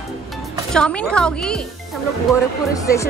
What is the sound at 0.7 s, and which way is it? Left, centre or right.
Speech, centre.